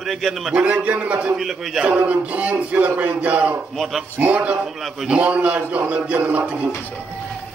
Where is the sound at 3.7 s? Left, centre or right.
Centre.